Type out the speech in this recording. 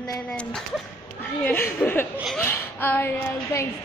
And then yeah. Oh yeah, thanks.